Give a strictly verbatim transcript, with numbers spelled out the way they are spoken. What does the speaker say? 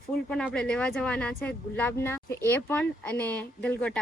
ફૂલ પણ આપણે લેવા જવાના છે ગુલાબના, એ પણ અને ગલગોટા.